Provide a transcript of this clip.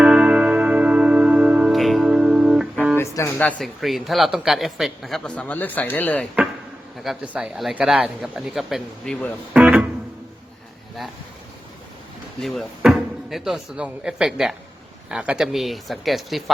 โอเค ครับในทางด้านเสียง clean ถ้าเราต้องการเอฟเฟกต์นะครับ เราสามารถเลือกใส่ได้เลย นะครับ จะใส่อะไรก็ได้นะครับ อันนี้ก็เป็น reverb นะฮะเห็นไหม reverb ในตัวส่วนของเอฟเฟกต์เนี่ย ก็จะมีสังเกตที่ไฟ